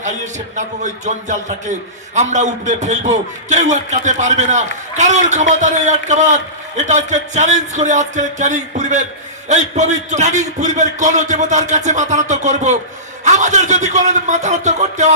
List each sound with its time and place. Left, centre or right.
0.0 s a man's voice: right